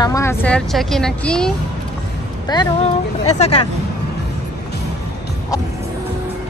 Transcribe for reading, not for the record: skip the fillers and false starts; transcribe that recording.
Vamos a hacer check-in aquí, pero es acá.